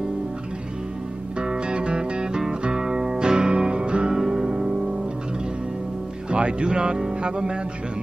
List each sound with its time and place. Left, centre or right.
1.4 s music: right
6.3 s speech: right